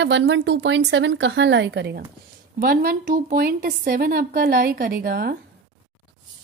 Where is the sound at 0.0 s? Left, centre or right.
Right.